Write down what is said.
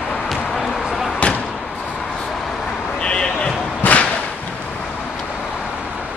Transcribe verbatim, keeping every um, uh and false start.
Yeah, yeah, yeah.